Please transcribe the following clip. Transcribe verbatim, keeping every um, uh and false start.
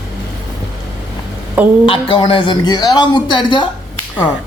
ഓ. Accommodation. എടാ മുത്ത അടിച്ച. ആ.